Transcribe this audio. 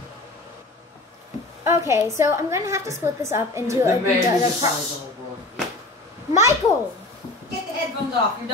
Okay, so I'm going to have to split this up into another part. Michael! Get the headphones off. You're